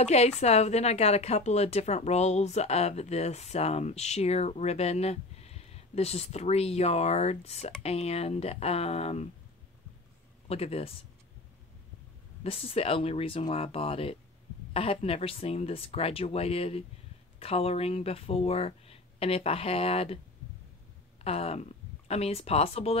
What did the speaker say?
Okay, so then I got a couple of different rolls of this sheer ribbon. This is 3 yards, and look at this. This is the only reason why I bought it. I have never seen this graduated coloring before, and if I had, I mean, it's possible.